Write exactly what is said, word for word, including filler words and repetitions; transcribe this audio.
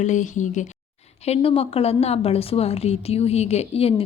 ಹೀಗೆ, ಹೆಣ್ಣು ಮಕ್ಕಳನ್ನು ಬಳಸುವ ರೀತಿಯೂ ಹೀಗೆ ಎನ್ನುತ್ತಾರೆ.